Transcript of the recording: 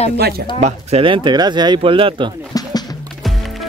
Va, excelente, gracias ahí por el dato.